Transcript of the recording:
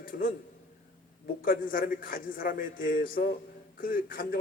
질투는 못 가진 사람이 가진 사람에 대해서 그 감정을.